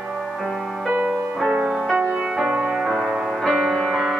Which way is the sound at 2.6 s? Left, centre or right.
Centre.